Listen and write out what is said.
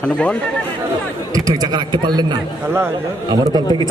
বল ঠিকঠাক জায়গা রাখতে পারলেন না, আবার বল পেয়ে।